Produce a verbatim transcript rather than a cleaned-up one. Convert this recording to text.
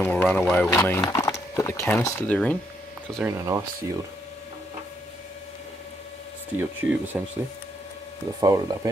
Runaway will mean that the canister they're in, because they're in a nice sealed steel tube essentially, with a folded up.